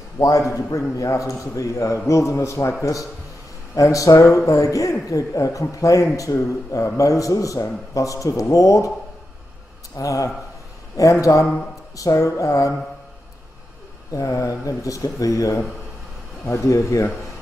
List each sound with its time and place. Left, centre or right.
0.9 s a man's voice: left
9.9 s a man's voice: left
11.0 s a sound: left
14.1 s a man's voice: left
16.4 s speech: left